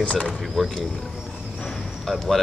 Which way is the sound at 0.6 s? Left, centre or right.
Centre.